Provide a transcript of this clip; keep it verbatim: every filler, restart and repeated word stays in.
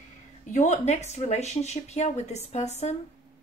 Your next relationship here with this person,